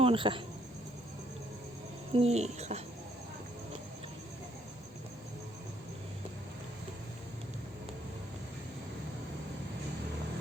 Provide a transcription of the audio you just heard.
น่นค่ะ นี่ค่ะ